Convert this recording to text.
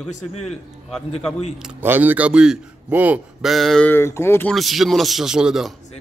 Rue Semil, Ravine des Cabris. Ravine des Cabris. Bon, ben, koman ou trouv le sijé de mon asosiasion, Dada ? Sé